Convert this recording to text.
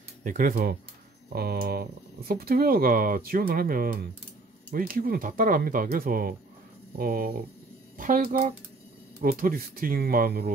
예, 그래서 소프트웨어가 지원을 하면 뭐 이 기구는 다 따라갑니다. 그래서 팔각 로터리 스틱만으로.